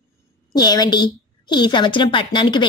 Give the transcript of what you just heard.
ఏమండి, ఈ సంవత్సరం పట్నానికి.